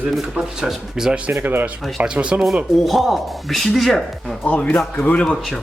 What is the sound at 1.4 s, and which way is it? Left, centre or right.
Speech, right.